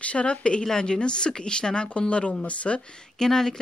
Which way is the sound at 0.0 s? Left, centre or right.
Left.